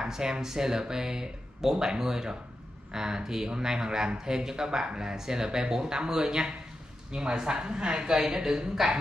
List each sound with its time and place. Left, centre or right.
0.0 s speech: centre